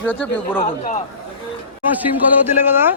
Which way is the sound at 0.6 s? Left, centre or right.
Left.